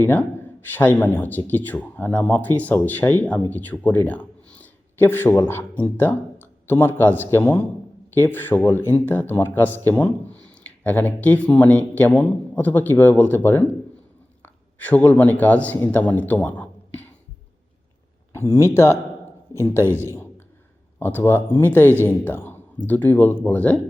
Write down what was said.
না, সাই মানে হচ্ছে কিছু। আনা মাফি সাউই সাই, আমি কিছু করি না। কেফ সগল ইনতা, তোমার কাজ কেমন। কেফ সগল ইনতা, তোমার কাজ কেমন। এখানে কেফ মানে কেমন অথবা কিভাবে বলতে পারেন। সগল মানে কাজ, ইনতা মানে তোমার। মিতা ইনতা ইজি অথবা মিতা ইজি ইনতা, দুটোই বলা যায়।